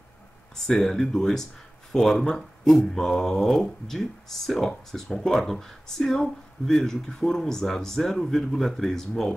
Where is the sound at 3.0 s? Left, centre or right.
Centre.